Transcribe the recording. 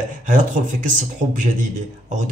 هيدخل في قصة حب جديدة أو.